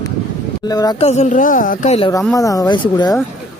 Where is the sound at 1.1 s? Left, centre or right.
Left.